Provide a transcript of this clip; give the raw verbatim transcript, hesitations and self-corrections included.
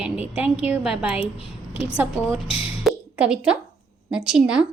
Thank you, bye bye, keep support. కవిత్వం నచ్చిందా?